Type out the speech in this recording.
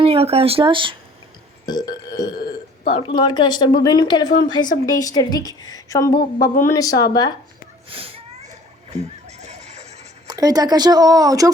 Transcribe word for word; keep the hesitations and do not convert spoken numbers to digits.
Arkadaşlar. Pardon arkadaşlar, bu benim telefonum, hesabı değiştirdik. Şu an bu babamın hesabı. Evet arkadaşlar, o çok.